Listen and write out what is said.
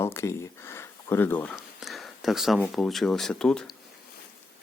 І в коридор. Так само вийшло тут.